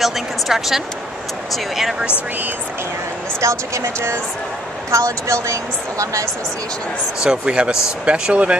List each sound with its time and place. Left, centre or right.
0.0 s a woman's voice: centre
3.3 s speech: right
4.9 s a woman's voice: right
7.2 s speech: right